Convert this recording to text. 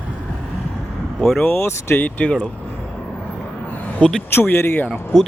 ഓരോ സ്റ്റേറ്റുകളും കുതിച്ചുയരുകയാണ്.